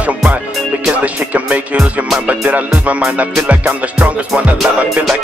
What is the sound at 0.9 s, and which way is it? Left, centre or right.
Music, right.